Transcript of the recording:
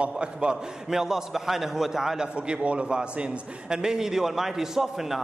Akbar. May Allah subhanahu wa ta'ala forgive all of our sins. And may He the Almighty soften our